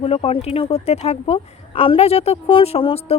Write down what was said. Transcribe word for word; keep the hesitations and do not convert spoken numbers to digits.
Continue করতে থাকবো। আমরা যতক্ষণ সমস্ত।